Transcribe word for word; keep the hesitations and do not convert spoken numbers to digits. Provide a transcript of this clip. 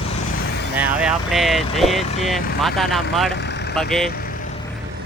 ને હવે આપણે જઈએ છીએ માતાના મઢ પગે.